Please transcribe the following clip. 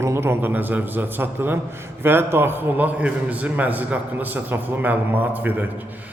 Olunur, onu da nəzərinizə çatdırım və daxil olaq evimizin mənzili haqqında sizə ətraflı məlumat verək.